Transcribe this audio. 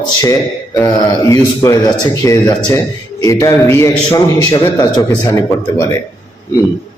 সে use করে যাচ্ছে, খেয়ে যাচ্ছে, এটার রিয়াকশন হিসাবে তার চোখে ছানি পড়তে পারে।